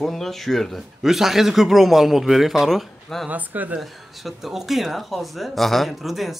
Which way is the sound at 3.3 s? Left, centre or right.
Right.